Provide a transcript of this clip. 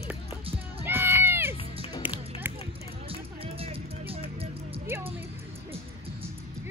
Yes! That's what I'm saying. The only.